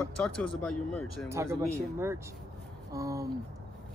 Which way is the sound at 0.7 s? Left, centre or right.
Centre.